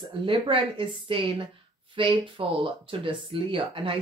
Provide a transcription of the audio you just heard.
Libran is staying faithful to this Leo. And I